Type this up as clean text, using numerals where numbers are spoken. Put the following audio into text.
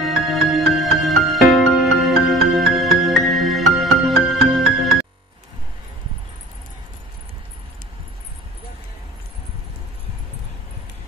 (no speech)